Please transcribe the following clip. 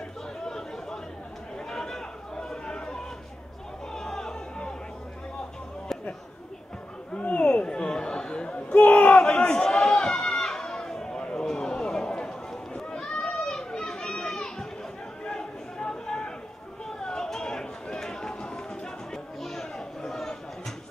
Go on!